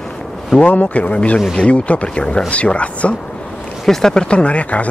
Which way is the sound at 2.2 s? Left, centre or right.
Left.